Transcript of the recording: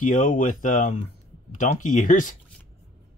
With donkey ears.